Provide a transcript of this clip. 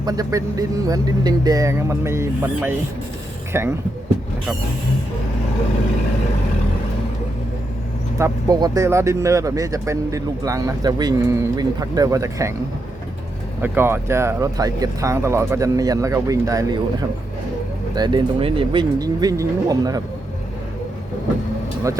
มันจะเป็นดินเหมือนดินแดงๆมันไม่แข็ง นะครับ ถ้าปกติแล้วดินเนินแบบนี้จะเป็นดินลูกรังนะจะวิ่งวิ่งพักเดียวก็จะแข็ง แล้วก็จะรถไถเก็บทางตลอดก็จะเนียนแล้วก็วิ่งได้เร็วนะครับ แต่ดินตรงนี้นี่วิ่งยิ่งวิ่งยิ่งน่วมนะครับ เราจะ